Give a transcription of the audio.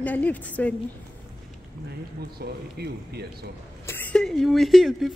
Na lift, Semi. Na Igbo so you here so. You will heal before.